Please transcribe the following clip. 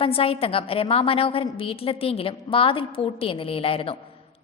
പഞ്ചായത്ത് അംഗം രമാ മനോഹരൻ വീട്ടിലെത്തിയെങ്കിലും വാതിൽ പൂട്ടിയ നിലയിലായിരുന്നു.